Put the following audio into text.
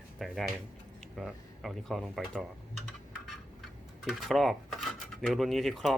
ใส่ได้ก็เอาที่ครอบลงไปต่อ ที่ครอบ เดี๋ยวรุ่นนี้ที่ครอบ